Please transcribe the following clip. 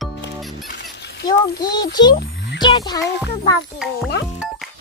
여기 진짜 장수박이 있네.